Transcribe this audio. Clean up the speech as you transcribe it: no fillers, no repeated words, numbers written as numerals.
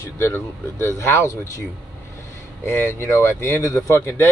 That is housed with you. And, you know, at the end of the fucking day,